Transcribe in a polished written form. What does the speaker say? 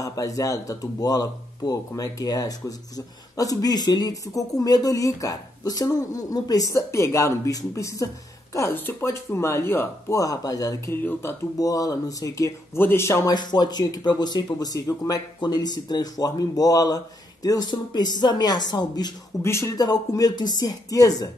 Rapaziada, tatu bola, pô, como é que é as coisas que funcionam. Mas o bicho, ele ficou com medo ali, cara. Você não precisa pegar no bicho, não precisa. Cara, você pode filmar ali, ó. Pô, rapaziada, aquele ali é o tatu bola, não sei o quê. Vou deixar umas fotinhas aqui pra vocês verem como é que quando ele se transforma em bola. Entendeu? Você não precisa ameaçar o bicho. O bicho, ele tava com medo, tenho certeza.